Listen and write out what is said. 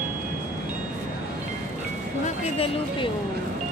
Maki Dalupi, oh.